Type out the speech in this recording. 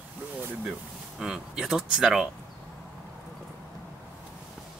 これはあれだよ。うん。いや、どっちだろう。